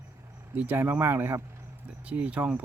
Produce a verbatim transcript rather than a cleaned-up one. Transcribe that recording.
ดีใจมากๆเลยครับ ที่ช่อง